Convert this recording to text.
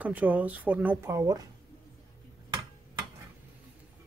Controls for no power.